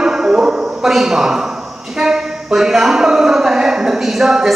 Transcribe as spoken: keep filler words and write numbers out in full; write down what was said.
और परिमाण, ठीक है। परिणाम का मतलब होता है नतीजा।